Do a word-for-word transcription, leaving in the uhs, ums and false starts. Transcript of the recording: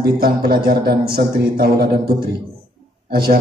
Bintang Pelajar dan Santri Tauladan Putri. Acara.